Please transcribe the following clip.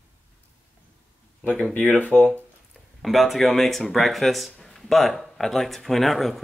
Looking beautiful. I'm about to go make some breakfast, but I'd like to point out real quick.